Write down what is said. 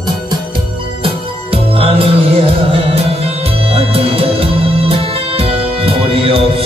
아니야 아니야. 우리 없이.